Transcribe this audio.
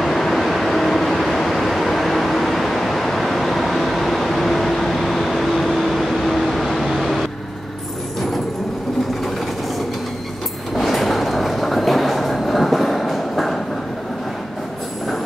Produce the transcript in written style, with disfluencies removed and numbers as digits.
(no speech)